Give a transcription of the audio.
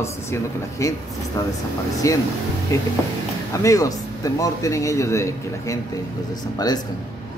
Diciendo que la gente se está desapareciendo. Amigos, temor tienen ellos de que la gente los desaparezcan.